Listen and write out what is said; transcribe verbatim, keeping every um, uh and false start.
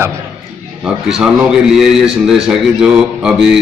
हाँ, किसानों के लिए ये संदेश है कि जो अभी।